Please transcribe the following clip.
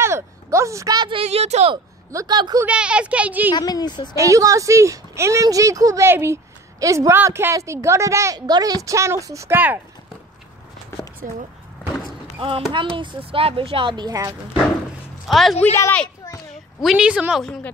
Go subscribe to his YouTube. Look up Cool Gang SKG. How many subscribers? And you gonna see MMG Cool Baby is broadcasting. Go to that. Go to his channel. Subscribe. So, how many subscribers y'all be having? Us, we got like, we need some more.